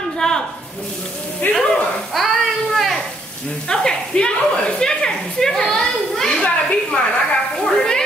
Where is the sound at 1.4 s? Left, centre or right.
Left.